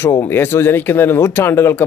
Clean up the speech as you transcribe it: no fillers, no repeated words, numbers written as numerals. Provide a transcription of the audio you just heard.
യേശു ജനിക്കുന്നതിന് നൂറ്റാണ്ടുകൾക്ക്.